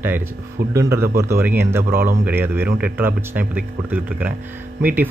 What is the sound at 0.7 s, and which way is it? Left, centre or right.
Speech, centre.